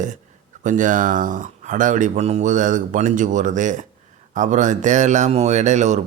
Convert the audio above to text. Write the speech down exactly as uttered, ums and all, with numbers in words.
கொஞ்சம் அடாவடி பண்ணும்போது அதுக்கு பணிஞ்சு போகிறது. அப்புறம் அது தேவையில்லாமல் இடையில ஒரு.